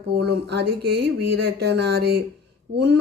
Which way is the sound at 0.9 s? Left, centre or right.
Right.